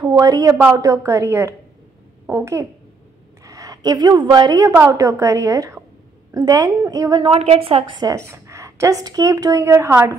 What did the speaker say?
Worry about your career. Okay. If you worry about your career, then you will not get success. Just keep doing your hard